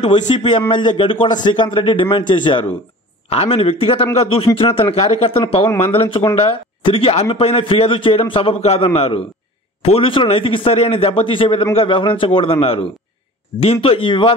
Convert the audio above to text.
YCP MLA Gadikota Srikanth Reddy demand చేశారు. ఆమెను వ్యక్తిగతంగా దూషించిన తన కార్యకర్తను పవన్ మందలించకుండా తిరిగి ఆమెపైన ఫిర్యాదు చేయడం సబబు కాదన్నారు. పోలీసులు నైతిక స్థైర్యాన్ని దెబ్బతీసే విధంగా వ్యవహరించకూడదన్నారు. దీంతో ఈ వివాదం